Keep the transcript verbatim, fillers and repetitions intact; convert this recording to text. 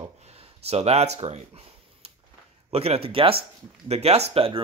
So that's great. Looking at the guest, the guest bedroom.